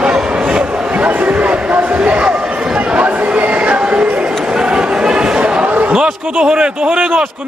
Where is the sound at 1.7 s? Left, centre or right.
Right.